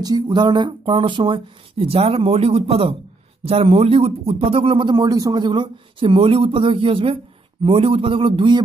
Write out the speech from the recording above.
উদাহরণে করানোর সময় যার মৌলিক উৎপাদক, যার মৌলিক উৎপাদকগুলোর মধ্যে মৌলিক সংখ্যা যেগুলো, সেই মৌলিক উৎপাদক কী আসবে? মৌলিক উৎপাদকগুলো 2।